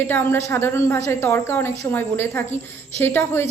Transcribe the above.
যেটা আমরা সাধারণ ভাষায় তড়কা অনেক সময় বলে থাকি, সেটা হয়ে।